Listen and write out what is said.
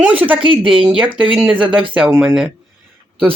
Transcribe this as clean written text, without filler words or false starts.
Ось такий день, як то він не задався у мене. То.